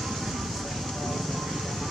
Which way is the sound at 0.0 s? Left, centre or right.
Centre.